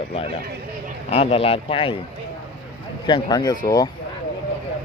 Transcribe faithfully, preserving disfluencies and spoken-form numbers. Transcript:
รียบร้อยแล้ว อ่าตลาดควาย เชียงขวางยโส